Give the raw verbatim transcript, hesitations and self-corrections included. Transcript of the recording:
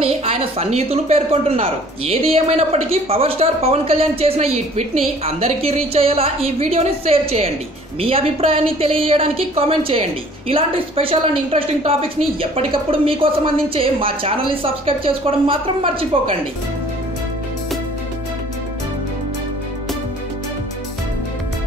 ఆయన సన్నిహితులు పేర్కొంటున్నారు. ఏది ఏమైనప్పటికీ పవర్ స్టార్ పవన్ కళ్యాణ్ చేసిన ఈ ట్వీట్ ని అందరికీ రీచ్ అయ్యేలా ఈ వీడియోని షేర్ చేయండి. మీ అభిప్రాయాన్ని తెలియజేయడానికి కామెంట్ చేయండి. ఇలాంటి special and interesting topics ని ఎప్పటికప్పుడు మీకోసం అందించే మా ఛానల్ ని సబ్స్క్రైబ్ చేసుకోవడం మాత్రం మర్చిపోకండి.